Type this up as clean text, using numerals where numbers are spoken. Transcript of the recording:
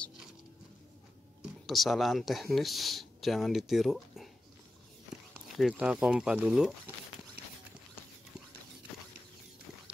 Kesalahan teknis, jangan ditiru. Kita kompa dulu.